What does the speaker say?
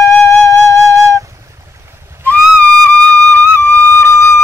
(no speech)